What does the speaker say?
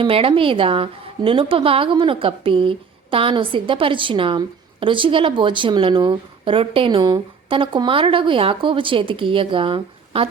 మెడ మీద నునుప భాగమును కప్పి తాను సిద్ధపరిచిన రుచిగల భోజ్యములను రొట్టెను తన కుమారుడగు యాకోబు చేతికి ఇయ్యగా.